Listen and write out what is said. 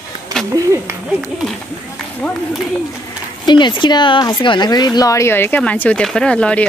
यिनीहरू चाहिँ किन हाँसेको भन्दाखेरि लड्यो अरे क्या मान्छे उता पर लड्यो।